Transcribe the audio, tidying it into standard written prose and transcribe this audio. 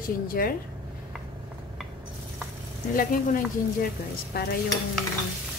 Ginger. Nilagyan ko ng ginger, guys, para yung